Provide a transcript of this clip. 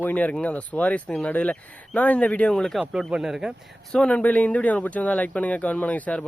போயினே இருக்குங்க. அந்த சுவாரஸ்யத்துக்கு நடுவில் நான் இந்த வீடியோ உங்களுக்கு அப்லோட் பண்ணிருக்கேன். ஸோ நண்பர்களே, இந்த வீடியோ உங்களுக்கு பிடிச்சிருந்தா லைக் பண்ணுங்கள், கமெண்ட் பண்ணுங்கள், ஷேர்.